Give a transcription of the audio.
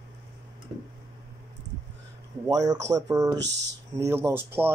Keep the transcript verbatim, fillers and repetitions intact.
Wire clippers, needle nose pliers.